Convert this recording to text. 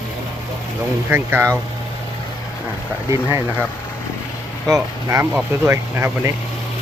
ลงแท่งกาว สายดินให้นะครับ ก็น้ำออกสวยๆนะครับ วันนี้